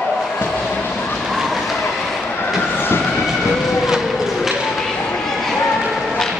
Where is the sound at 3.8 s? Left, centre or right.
Centre.